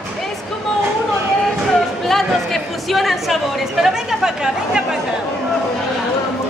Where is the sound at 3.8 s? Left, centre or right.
Centre.